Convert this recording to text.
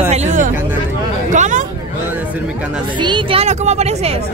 Saludos. ¿Cómo? ¿Puedo decir mi canal de YouTube? Sí, claro, ¿cómo apareces?